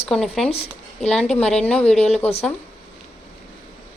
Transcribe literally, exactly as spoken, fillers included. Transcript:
చేసుకోండి ఫ్రెండ్స్. ఇలాంటి మరెన్నో వీడియోల కోసం.